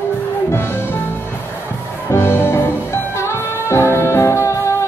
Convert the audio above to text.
(no speech)